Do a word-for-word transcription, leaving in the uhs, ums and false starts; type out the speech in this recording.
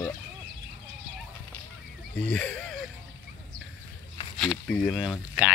ទឺទឺហ្នឹងកា។